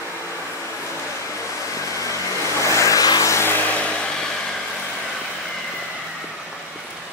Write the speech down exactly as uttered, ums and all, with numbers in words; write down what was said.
(no speech)